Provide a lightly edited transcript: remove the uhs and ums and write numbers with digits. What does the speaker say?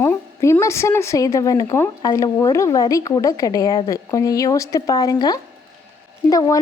விமர்சனம் செய்தவனுக்கும் அதில் ஒரு வரி கூட கிடையாது. கொஞ்சம் யோசித்து பாருங்க. இந்த.